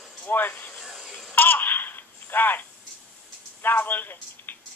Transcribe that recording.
Wards. Oh, God. Now I'm losing.